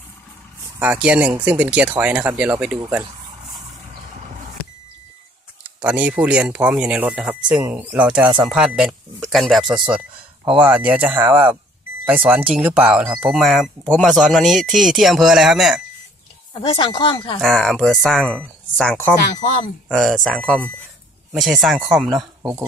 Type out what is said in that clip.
เกียร์หนึ่งซึ่งเป็นเกียร์ถอยนะครับ เดี๋ยวเราไปดูกัน ตอนนี้ผู้เรียนพร้อมอยู่ในรถนะครับ ซึ่งเราจะสัมภาษณ์กันแบบสดๆ เพราะว่าเดี๋ยวจะหาว่าไปสอนจริงหรือเปล่านะครับ ผมมาสอนวันนี้ที่อำเภออะไรครับแม่ อำเภอสังค้อมค่ะ อำเภอสร้างค่อม สังค้อม เออสร้างค่อม ไม่ใช่สร้างค่อมเนาะผมก็